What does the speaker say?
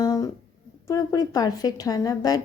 পুরোপুরি পারফেক্ট হয় না, বাট।